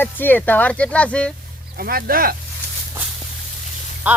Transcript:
છીએ. તમારે કેટલા છે? અમાર 10.